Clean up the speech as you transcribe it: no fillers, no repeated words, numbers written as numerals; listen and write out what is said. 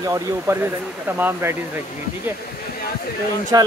और ये ऊपर भी तमाम वैरायटीज़ रखी हुई, ठीक है। तो इंशाअल्लाह।